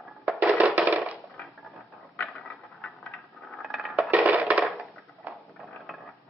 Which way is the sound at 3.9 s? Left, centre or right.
Right.